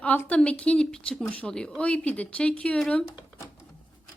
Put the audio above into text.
Altta mekiğin ipi çıkmış oluyor. O ipi de çekiyorum.